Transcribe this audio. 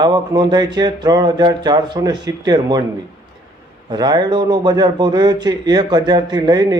આવક નોંધાઈ છે 3470 મણની. રાયડોનો બજાર ભાવ રહ્યો છે 1000થી લઈને.